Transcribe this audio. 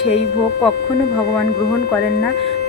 সেই ভোগ কখনো ভগবান গ্রহণ করেন না।